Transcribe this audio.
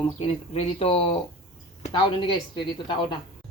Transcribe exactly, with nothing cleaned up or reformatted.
Makinis, ready to taod na ni guys, ready to taod na.